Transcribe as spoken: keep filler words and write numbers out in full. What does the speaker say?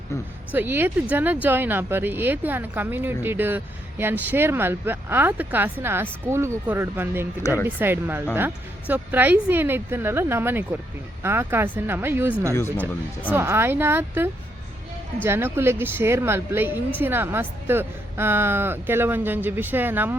So ಏತ್ ಜನ join offer, ಏತ್ ಯಾನ್ ಕಮ್ಯುನಿಟಿಡ್ ಯಾನ್ ಶೇರ್ ಮಲ್ಪ, ಆತ್ ಕಾಸಿನ ಆ ಸ್ಕೂಲ್ಗು ಕೊರೊಡು ಬಂದು ಎಂಕ್ಲೆ ಡಿಸೈಡ್ ಮಲ್ದ. ಸೊ ಪ್ರೈಸ್ ಏನಿತ್ತಂಡಲ ನಮನೆ ಕೊರ್ಪಿನಿ, ಆ ಕಾಸನ್ನ ನಮ್ಮ ಯೂಸ್ ಮಲ್ಪುಜ. So ಆಯ್ನಾತ್ ಜನಕುಲೆಗ್ share ಮಲ್ಪಲೆ. ಇಂಚಿನ ಮಸ್ತ್ ಆ, ಕೆಲವೊಂಜೊಂಜಿ ವಿಷಯ ನಮ್ಮ.